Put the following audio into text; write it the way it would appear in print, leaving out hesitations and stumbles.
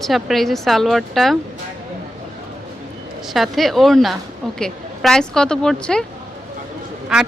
আপনার এই যে সালোয়ারটা, সাথে ওড়না। ওকে, প্রাইস কত পড়ছে?